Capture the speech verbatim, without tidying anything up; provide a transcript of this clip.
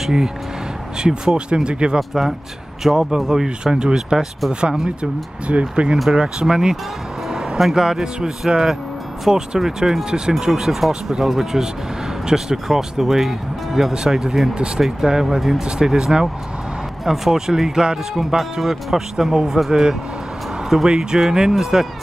She, she forced him to give up that job, although he was trying to do his best for the family to, to bring in a bit of extra money. And Gladys was uh, forced to return to Saint Joseph Hospital, which was just across the way, the other side of the interstate there, where the interstate is now. Unfortunately, Gladys going back to work pushed them over the, the wage earnings that